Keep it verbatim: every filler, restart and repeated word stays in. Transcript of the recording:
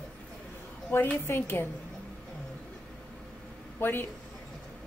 What are you thinking? What do you...